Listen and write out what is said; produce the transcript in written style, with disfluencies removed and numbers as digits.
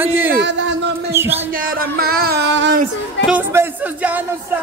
Mirada no me engañará más. Tus besos ya no.